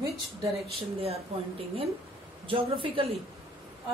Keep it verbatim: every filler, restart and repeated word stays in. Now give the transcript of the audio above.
Which direction they are pointing in geographically.